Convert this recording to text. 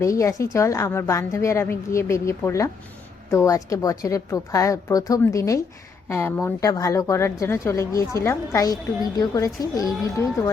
ঘুরেই আসি চল। আমার বান্ধবী আর আমি গিয়ে বেরিয়ে পড়লাম। তো আজকে বছরের প্রথম দিনেই মনটা ভালো করার জন্য চলে গিয়েছিলাম, তাই একটু ভিডিও করেছি। এই ভিডিওই তোমার।